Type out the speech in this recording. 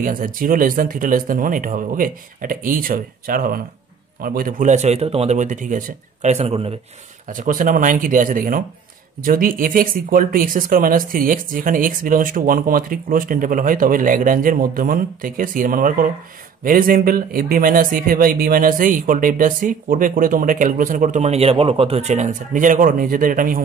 Answer 0 less than theta less than 1 এটা হবে। ওকে, এটা এইচ হবে, 4 হবে না। আমার বইতে ভুল আছে হয়তো, তোমাদের বইতে ঠিক আছে, কারেকশন করে নেবে। আচ্ছা, কোশ্চেন নাম্বার 9 কি দেওয়া আছে দেখে নাও। যদি f x equal to x square minus 3 x, যেখানে x belongs to 1, 3 closed interval হয়, তবে ল্যাগ্রাঞ্জের মধ্যমান থেকে সি এর মান বার করো। Very simple, f b minus f a by b minus a equal to f dash c করবে, করে তোমরা ক্যালকুলেশন করে তোমরা নিজেরা বলো কত হচ্ছে এর অ্যান্সার। নিজেরা করো, নিজেদের এটা আমি।